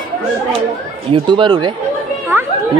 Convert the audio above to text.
YouTuber हूँ रे। हाँ?